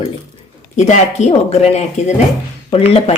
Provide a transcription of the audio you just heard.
ಇದಾಕಿ ಒಗ್ಗರಣೆ ಹಾಕಿದರೆ ಒಳ್ಳೆ.